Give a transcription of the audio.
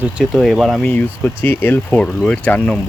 হচ্ছে। তো এবার আমি ইউজ করছি L4 লোয়ের 4 নম্বর।